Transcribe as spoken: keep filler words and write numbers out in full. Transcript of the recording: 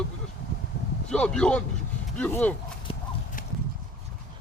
Будеш. Все, бігом, бігом.